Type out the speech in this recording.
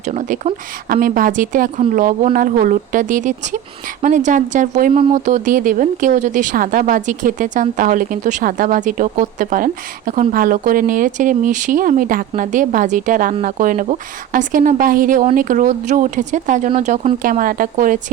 জন্য। দেখুন আমি ভাজিতে এখন লবণ আর হলুদটা দিয়ে দিচ্ছি, মানে যার যার পরিমাণ মতো দিয়ে দেবেন। কেউ যদি সাদা ভাজি খেতে চান তাহলে কিন্তু সাদা ভাজিটাও করতে পারেন। এখন ভালো করে নেড়ে চেড়ে মিশিয়ে আমি ঢাকনা দিয়ে ভাজিটা রান্না করে নেব। আজকে না বাহিরে অনেক রৌদ্র উঠেছে, তার জন্য যখন ক্যামেরাটা করেছি।